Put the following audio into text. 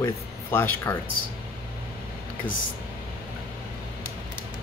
With flashcarts, because.